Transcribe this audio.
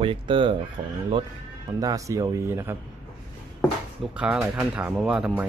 รเจคเตอร์ของรถ Honda CR-V นะครับ ลูกค้าหลายท่านถามมาว่าทำไม